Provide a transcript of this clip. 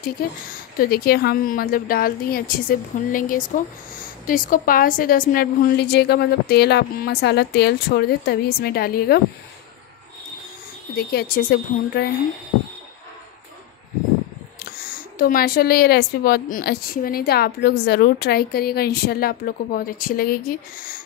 ठीक है। तो देखिए हम मतलब डाल दिए, अच्छे से भून लेंगे इसको। तो इसको 5 से 10 मिनट भून लीजिएगा, मतलब तेल आप मसाला तेल छोड़ दे तभी इसमें डालिएगा। तो देखिए अच्छे से भून रहे हैं। तो माशाल्लाह ये रेसिपी बहुत अच्छी बनी थी, आप लोग ज़रूर ट्राई करिएगा, इंशाल्लाह आप लोग को बहुत अच्छी लगेगी।